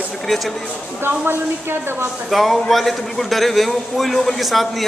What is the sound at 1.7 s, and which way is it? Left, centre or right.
Speech, right.